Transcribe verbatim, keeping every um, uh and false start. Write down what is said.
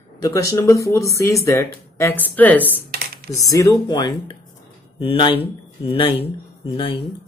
The question number four says that express zero point nine nine nine.